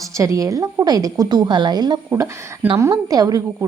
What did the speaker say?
ಆಶ್ಚರ್ಯ ಎಲ್ಲ ಕೂಡ ಇದೆ, ಕುತೂಹಲ ಎಲ್ಲ ಕೂಡ ನಮ್ಮಂತೆ ಅವರಿಗೂ ಕೂಡ.